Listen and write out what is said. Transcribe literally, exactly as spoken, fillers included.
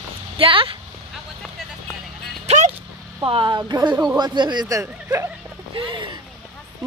क्या पागल हुआ।